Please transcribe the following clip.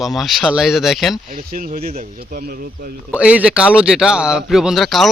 মাশাআল্লাহ, এই যে দেখেন, এটা চেঞ্জ হয়ে যাবে যত আমরা রোদ পাইবে। এই যে কালো যেটা, প্রিয় বন্ধুরা, কালো।